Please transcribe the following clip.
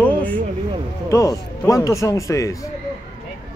Todos. Todos. ¿Cuántos son ustedes?